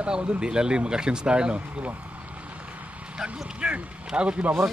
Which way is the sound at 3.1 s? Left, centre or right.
Right.